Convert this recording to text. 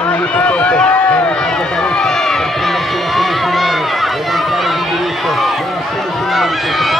Corto e Riccardo Caretta per prendersi la semifinale ed entrare di diritto nella semifinale di questa.